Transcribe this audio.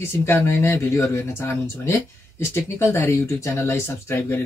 किसिमका नयाँ नयाँ भिडियोहरू हेर्न चाहनुहुन्छ भने यस टेक्निकल दारी युट्युब च्यानललाई सब्स्क्राइब गरेर।